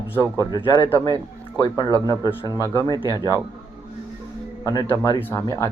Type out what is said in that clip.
Observe કરજો, જ્યારે તમે કોઈ પણ લગ્ન પ્રસંગમાં ગમે ત્યાં જાઓ અને તમારી સામે આ.